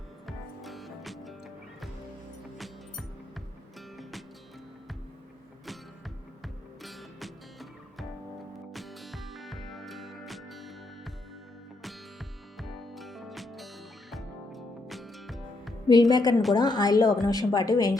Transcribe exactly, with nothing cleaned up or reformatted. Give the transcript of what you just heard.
Mill మేకర్ని కూడా ఆయిల్లో ఒక నిమిషం పాటు వేయించు.